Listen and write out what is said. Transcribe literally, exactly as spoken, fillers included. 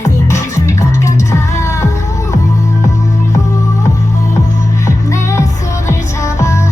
멈출 것 같아. 내 손을 잡아.